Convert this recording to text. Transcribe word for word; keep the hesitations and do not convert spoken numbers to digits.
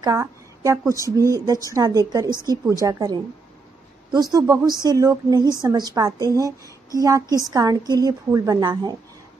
का या कुछ भी दक्षिणा देकर इसकी पूजा करें। दोस्तों, बहुत से लोग नहीं समझ पाते हैं कि यहाँ किस कारण के लिए फूल बना है।